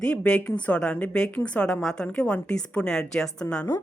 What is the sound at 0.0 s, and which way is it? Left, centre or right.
A woman's voice, centre.